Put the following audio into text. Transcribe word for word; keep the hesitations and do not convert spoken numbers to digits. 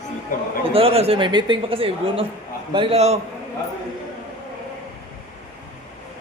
Dito na kasi may meeting pa kasi. Bruno. Balik lang ako.